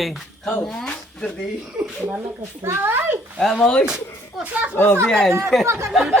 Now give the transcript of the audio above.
খাও। ভালো করছে। হ্যাঁ মাই। ও বিয়ান।